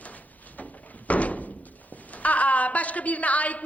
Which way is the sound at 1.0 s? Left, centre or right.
Left.